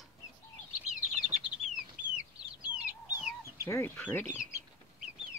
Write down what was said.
Very pretty.